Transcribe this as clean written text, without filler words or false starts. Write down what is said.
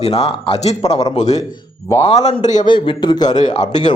பார்த்தீங்கன்னா அஜித் படம் வரும்போது வாலண்டரியாவே விட்டுருக்காரு அப்படிங்கிற.